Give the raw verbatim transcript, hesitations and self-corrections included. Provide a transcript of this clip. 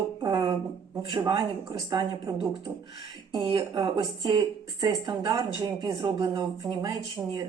е, вживання, використання продукту. І е, ось ці, цей стандарт G M P зроблено в Німеччині.